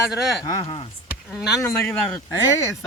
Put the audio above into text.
ಆದ್ರೆ ಹಾ ಹಾ ನನ್ನ ಮರಿಬಾರ್ದು. ಏ.